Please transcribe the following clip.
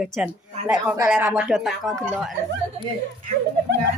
Jan. Lek pokoke lek ra padha teko deloken.